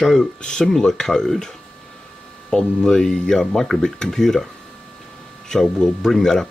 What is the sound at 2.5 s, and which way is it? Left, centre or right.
Speech, centre.